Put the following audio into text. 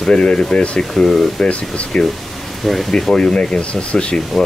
Very, very basic skill before you making sushi or